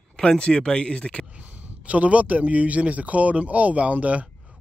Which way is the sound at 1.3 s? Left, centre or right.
Right.